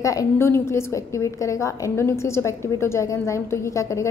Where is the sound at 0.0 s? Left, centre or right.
Centre.